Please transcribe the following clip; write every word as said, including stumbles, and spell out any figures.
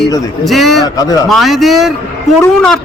যে মায়েদের করুণ।